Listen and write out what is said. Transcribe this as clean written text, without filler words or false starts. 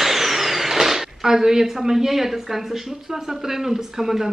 Also jetzt haben wir hier ja das ganze Schmutzwasser drin und das kann man dann